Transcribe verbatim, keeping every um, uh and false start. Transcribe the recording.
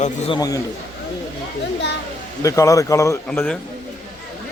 അത്യാവശ്യം ഭംഗിയുണ്ട്. ഇത് കളറ് കളറ് കണ്ടേ.